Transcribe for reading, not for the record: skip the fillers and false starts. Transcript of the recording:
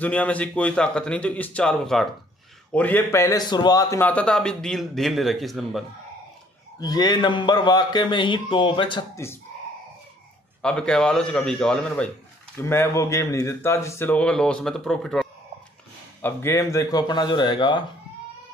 दुनिया में से कोई ताकत नहीं जो इस चाल को काट। और ये पहले शुरुआत में आता था, अभी ढील ढील ले रखी इस नंबर। ये नंबर वाकई में ही टॉप है 36। अब कहवा लो से कभी कहवा लो मेरे भाई कि मैं वो गेम नहीं देता जिससे लोगों का लॉस में तो प्रॉफिट वाला। अब गेम देखो अपना जो रहेगा।